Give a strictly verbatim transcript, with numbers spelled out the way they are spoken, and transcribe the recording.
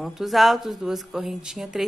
Pontos altos, duas correntinhas, três.